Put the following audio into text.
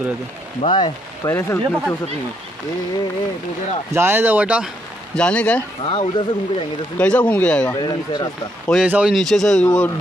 Bye, पहले से उतने से उतरनी है। ए ए ए, तू उधर आ। जाए तो वटा जाने का है। हाँ, उधर से घूम के जाएंगे, इधर से। कैसा घूम के जाएगा? पहले ढंग से रास्ता। और ऐसा वही नीचे से वो।